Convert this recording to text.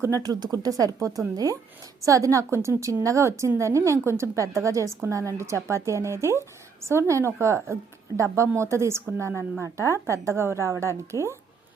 రుద్దుకుంటే సరిపోతుంది. సో అది నాకు కొంచెం చిన్నగా వచ్చిందని నేను కొంచెం పెద్దగా చేసుకున్నానండి చపాతీ అనేది. సో నేను ఒక డబ్బా మూత తీసుకున్నాను అనమాట పెద్దగా రావడానికి.